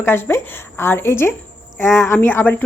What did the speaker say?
আসবে। আর এই যে আমি আবার একটু।